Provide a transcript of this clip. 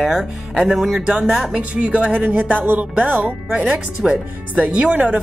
And then when you're done that, make sure you go ahead and hit that little bell right next to it so that you are notified.